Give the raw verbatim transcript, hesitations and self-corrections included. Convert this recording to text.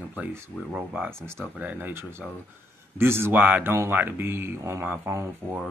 Place with robots and stuff of that nature. So this is why I don't like to be on my phone for.